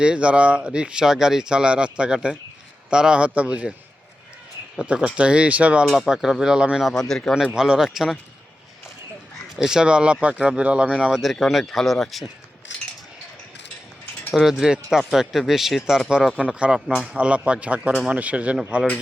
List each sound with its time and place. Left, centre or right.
0.0 s speech: centre
4.8 s speech: centre
5.8 s speech: centre
6.9 s speech: centre
7.5 s speech: centre
9.6 s speech: centre
14.3 s speech: centre